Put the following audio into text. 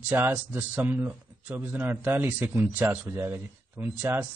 49.24 दूना 48, एक 49 हो जाएगा जी। तो 49।